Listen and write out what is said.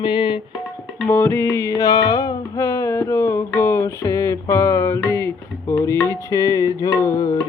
মরিয়া হেরো গো শেফালি পড়িছে ঝরি।